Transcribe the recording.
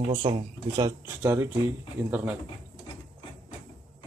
Bisa dicari di internet.